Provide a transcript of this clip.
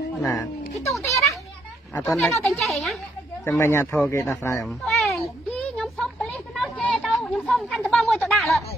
ណា គេទូទៀតណា អត់ទាន់ នៅតែចេះណា ចាំអាជ្ញាធរគេដោះស្រាយអ៊ំ អេខ្ញុំសុំប៉ូលីសទៅនៅជេទៅខ្ញុំសុំកាន់ដបងមួយទៅដាក់លើ។